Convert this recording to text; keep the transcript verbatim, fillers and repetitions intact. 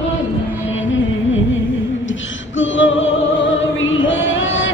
Land, glorious.